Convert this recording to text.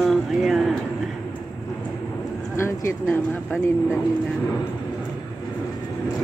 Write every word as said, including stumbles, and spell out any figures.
Ayan. Ang cute na mga paninda nila.